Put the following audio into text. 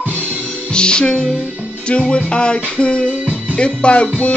Should do what I could if I would.